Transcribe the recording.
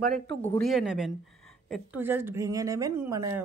এবার একটু ঘুরিয়ে নেবেন, একটু জাস্ট ভেঙে নেবেন, মানে।